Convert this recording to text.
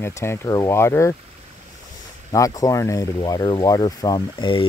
A tanker of water, not chlorinated water, water from a